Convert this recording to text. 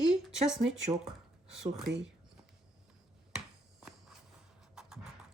І часничок сухий.